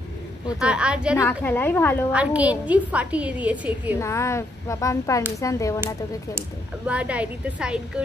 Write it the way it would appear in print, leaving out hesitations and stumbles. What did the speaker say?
আর যেন না খেলাই ভালো। আর গেঞ্জি ফাটিয়ে দিয়েছে কেউ। না বাবা, আমি পারমিশন দেবো না তোকে খেলতে। বা ডায়েরিতে সাইন।